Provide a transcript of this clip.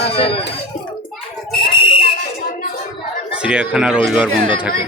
চিড়িয়াখানা রবিবার বন্ধ থাকে।